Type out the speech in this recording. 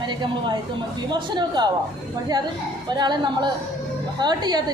നമ്മൾ വായിക്കുമ്പോൾ വിമർശനമൊക്കെ ആവാം, പക്ഷേ അത് ഒരാളെ നമ്മൾ ഹേർട്ട് ചെയ്യാത്ത.